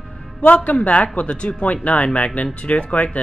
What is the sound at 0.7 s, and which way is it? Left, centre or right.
Speech, left.